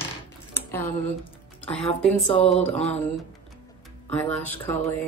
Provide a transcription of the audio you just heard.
I have been sold on eyelash curling.